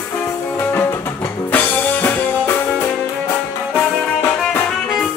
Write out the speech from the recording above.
(no speech)